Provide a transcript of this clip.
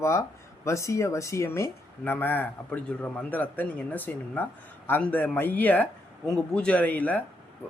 வசிய வசியமே நம அப்படின்னு சொல்கிற மந்திரத்தை நீங்கள் என்ன செய்யணும்னா, அந்த மைய உங்கள் பூஜை அறையில்.